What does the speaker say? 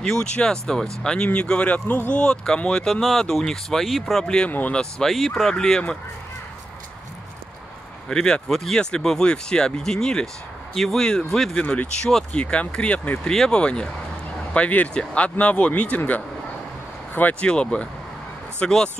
И участвовать. Они мне говорят, ну вот, кому это надо, у них свои проблемы, у нас свои проблемы. Ребят, вот если бы вы все объединились и вы выдвинули четкие конкретные требования, поверьте, одного митинга хватило бы.